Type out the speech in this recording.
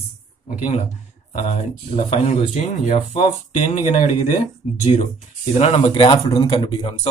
ஓகேங்களா? இல்லை, final question, F of 10க்கு என்ன கிடைக்குது? 0. இதெல்லாம் நம்ம கிராஃப்ல இருந்து கண்டுபிடிக்கிறோம். ஸோ.